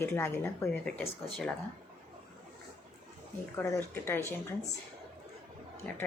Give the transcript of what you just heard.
లాగేలా పొయ్యి మీద పెట్టేసుకోవచ్చు ఇలాగా. మీకు కూడా దొరికితే ట్రై చేయండి ఫ్రెండ్స్. ఇలా ట్రై.